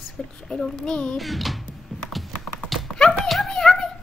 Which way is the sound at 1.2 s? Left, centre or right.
Centre.